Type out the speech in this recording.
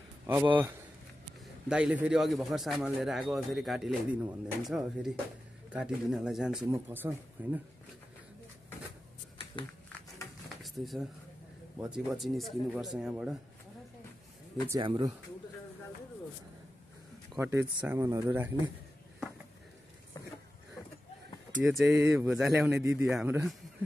अब दाइले फेरि अघि भर्खर सामान लिएर आएको, फेरि काटी ल्याइदिनु भन्दै हुन्छ, फेरि काटिदिनलाई जान्छु म पसल होइन। यस्तै छ, बची बची निस्किनुपर्छ यहाँबाट। यो चाहिँ हाम्रो कटेज सामानहरू राख्ने। यो चाहिँ भुजा ल्याउने दिदी हो हाम्रो।